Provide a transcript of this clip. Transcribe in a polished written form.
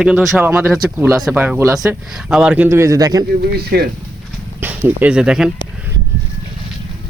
কিন্তু সব আমাদের হচ্ছে কুল আছে, পাকা কুল আছে। আবার কিন্তু এই যে দেখেন, এই যে দেখেন।